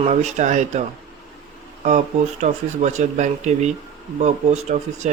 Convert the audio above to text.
समाविष्ट आहेत? अ. Post office बचत बँक ठेवी, ब. पोस्ट ऑफिसच्या.